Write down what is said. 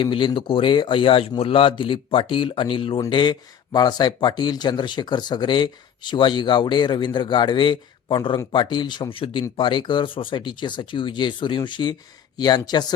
मिलिंद कोरे, अय्याज मुल्ला, दिलीप पाटील, अनिल लोंढे, बाळासाहेब पाटील, चंद्रशेखर सगरे, शिवाजी गावडे, रवींद्र गाडवे, पांडुरंग पाटील, शमशुद्दीन पारेकर, सोसायटीचे सचिव विजय सूर्यवंशी यांच्यासह.